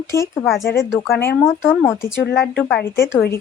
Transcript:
ঠিক বাজারের দোকানের মতন মতিচুর লাড্ডু বাড়িতে তৈরি।